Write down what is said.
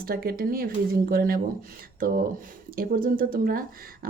কেটে নিয়ে ফ্রিজিং করে নেব। তো এ পর্যন্ত তোমরা।